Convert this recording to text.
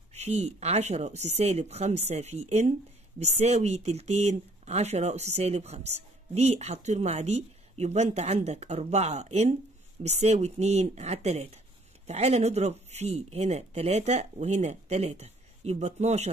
في 10 أس سالب 5 في N بتساوي تلتين 10 أس سالب 5. دي هتطير مع دي، يبقى أنت عندك 4 N بتساوي 2 على 3. تعالى نضرب في هنا 3 وهنا 3، يبقى 12.